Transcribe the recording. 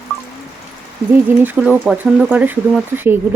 যে জিনিসগুলো ও পছন্দ করে শুধুমাত্র সেইগুলো।